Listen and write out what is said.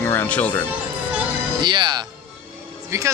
Around children. Yeah. Because